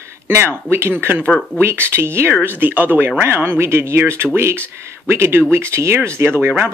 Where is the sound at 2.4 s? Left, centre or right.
Right.